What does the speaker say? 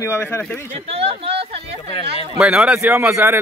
Me iba a besar a este bicho. De todos modos salía fregado. Bueno, ahora sí vamos a dar el